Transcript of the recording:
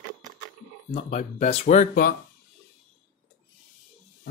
Not my best work, but